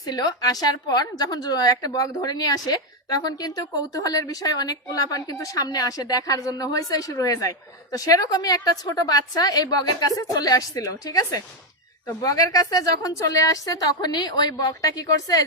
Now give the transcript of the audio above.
ছিল। আসার পর যখন একটা বক ধরে নিয়ে আসে, তখন কিন্তু কৌতূহলের বিষয় অনেক পোলাপান কিন্তু সামনে আসে দেখার জন্য, হইচই শুরু হয়ে যায়। তো সেরকমই একটা ছোট বাচ্চা এই বগের কাছে চলে আসছিল, ঠিক আছে? তো বগের কাছে যখন চলে আসছে তখনই ওই বকটা কি করছে,